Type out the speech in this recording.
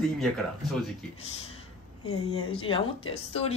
意味やから、正直。いやいやいや、思ったよ。ストーリ。